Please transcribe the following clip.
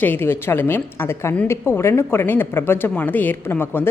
செய்து வச்சாலுமே அதை கண்டிப்பாக உடனுக்குடனே இந்த பிரபஞ்சமானது நமக்கு வந்து.